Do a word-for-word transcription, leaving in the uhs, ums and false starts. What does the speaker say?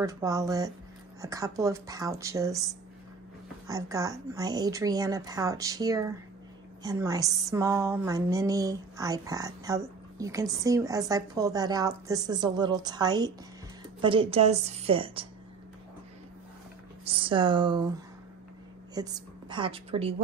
Wallet, a couple of pouches. I've got my Adrianna pouch here and my small, my mini iPad. Now you can see as I pull that out, this is a little tight, but it does fit. So it's packed pretty well.